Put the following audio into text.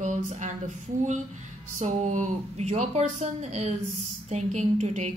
And the Fool. So your person is thinking to take